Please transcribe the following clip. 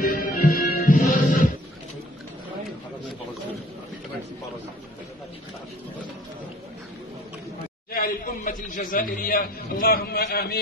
رجال الأمة الجزائرية، اللهم آمين.